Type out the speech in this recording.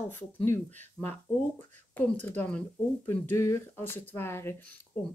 Opnieuw. Maar ook komt er dan een open deur, als het ware, om